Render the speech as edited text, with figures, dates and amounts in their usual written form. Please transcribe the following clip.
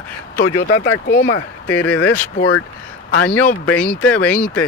Toyota Tacoma TRD Sport, año 2020.